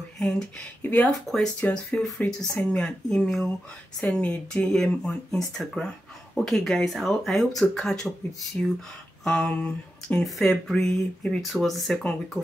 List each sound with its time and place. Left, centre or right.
0.2 s speech: centre
0.8 s speech: left
1.6 s speech: centre
4.0 s speech: centre
4.6 s speech: centre
9.2 s a sound: centre
10.2 s speech: centre